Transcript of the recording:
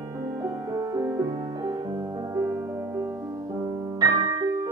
(no speech)